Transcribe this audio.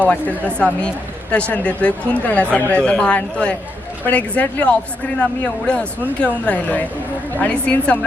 वाटेल तसं आम्ही टशन देतोय, खून करण्याचा प्रयत्न, भांडतोय, पण exactly off screen आम्ही एवढे हसून खेळून राहिलोय आणि सीन संपला.